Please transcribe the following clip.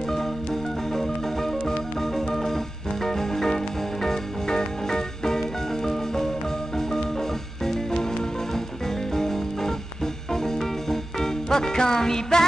But call me back.